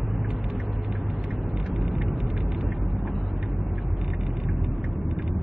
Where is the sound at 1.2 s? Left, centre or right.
Right.